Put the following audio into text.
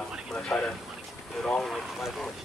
I'm going to try to do it all in like 5 minutes.